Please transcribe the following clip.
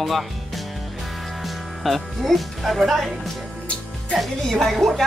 ก็ ไปบ่ได้ แค่ที่นี่ไปก็ฮู้จั